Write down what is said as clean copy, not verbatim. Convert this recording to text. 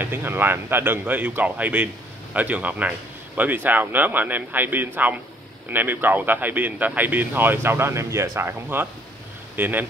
Tiến hành làm, chúng ta đừng có yêu cầu thay pin ở trường hợp này. Bởi vì sao? Nếu mà anh em thay pin xong, anh em yêu cầu người ta thay pin, người ta thay pin thôi, sau đó anh em về xài không hết thì anh em.